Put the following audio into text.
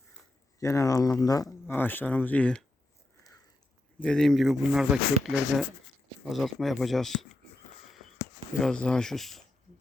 Genel anlamda ağaçlarımız iyi. Dediğim gibi bunlarda köklerde azaltma yapacağız. Biraz daha şu.